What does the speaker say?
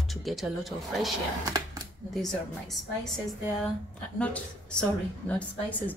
To get a lot of fresh air. These are my spices there. Not, sorry, not spices.